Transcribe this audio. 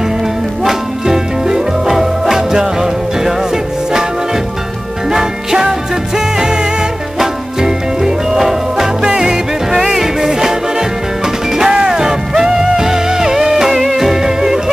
1, 2, 3, 4, 5, darling, darling. 6, 7, 8, 9, count to 10. 1, 2, 3, 4, 5, baby, baby. 6, 7, 8, girl, please.